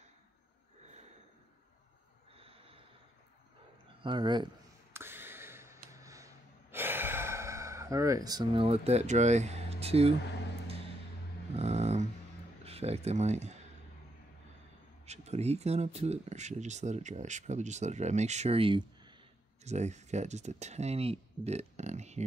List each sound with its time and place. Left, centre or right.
2.3 s snort: right
4.0 s speech: centre
4.9 s a sound: centre
11.5 s dog: right
12.6 s speech: right
15.0 s speech: right